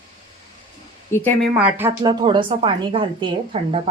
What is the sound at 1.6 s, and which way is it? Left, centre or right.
Speech, centre.